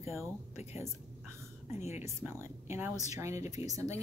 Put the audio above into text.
Go because I needed to smell it. And I was trying to diffuse something.